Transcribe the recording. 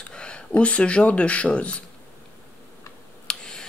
ou ce genre de choses.